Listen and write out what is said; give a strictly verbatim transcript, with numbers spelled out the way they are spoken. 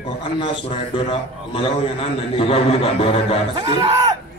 Ɔ, hali n'a sɔrɔ a ye dɔ da mankanw ɲɛna an nanen. I ka wuli ka dɔ wɛrɛ da. Parce que.